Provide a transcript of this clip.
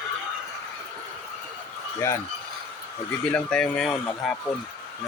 Yan. Magbibilang tayo ngayon maghapon.